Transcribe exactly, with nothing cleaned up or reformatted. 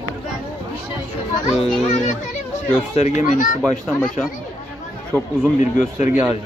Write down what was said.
Ee, gösterge menüsü baştan başa çok uzun bir gösterge.